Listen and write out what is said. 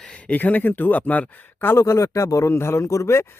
এখানে কিন্তু আপনার কালো কালো একটা বরণ ধারণ করবে।